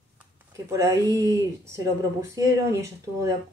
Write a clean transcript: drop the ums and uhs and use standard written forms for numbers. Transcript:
Que por ahí se lo propusieron y ella estuvo de acuerdo.